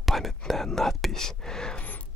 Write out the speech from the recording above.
Памятная надпись.